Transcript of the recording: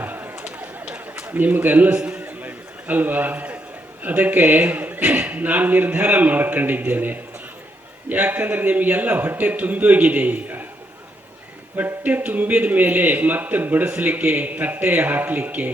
ನಿಮ್ಗೆ ಅಲ್ವಾ? ಅದಕ್ಕೆ ನಾನು ನಿರ್ಧಾರ ಮಾಡ್ಕೊಂಡಿದ್ದೇನೆ. ಯಾಕಂದರೆ ನಿಮಗೆಲ್ಲ ಹೊಟ್ಟೆ ತುಂಬಿ ಹೋಗಿದೆ. ಈಗ ಹೊಟ್ಟೆ ತುಂಬಿದ ಮೇಲೆ ಮತ್ತೆ ಬಡಿಸ್ಲಿಕ್ಕೆ, ತಟ್ಟೆ ಹಾಕಲಿಕ್ಕೆ.